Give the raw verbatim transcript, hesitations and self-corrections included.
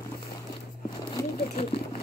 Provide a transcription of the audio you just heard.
I need the tape.